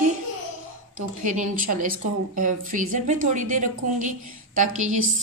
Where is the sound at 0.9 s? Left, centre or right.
Right.